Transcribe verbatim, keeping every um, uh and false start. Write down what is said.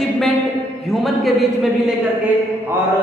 Achievement human के बीच में भी लेकर के और।